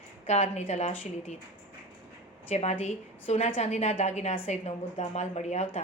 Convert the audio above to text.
કારની તલાશી લીધી, જેમાંથી સોના ચાંદીના દાગીના સહિતનો મુદ્દામાલ મળી આવતા.